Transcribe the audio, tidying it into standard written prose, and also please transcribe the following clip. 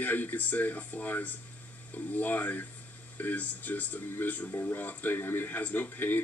How you could say a fly's life is just a miserable, raw thing. I mean, it has no pain.